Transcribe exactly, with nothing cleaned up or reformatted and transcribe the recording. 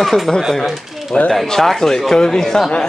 No thanks. What? That chocolate, Kobe.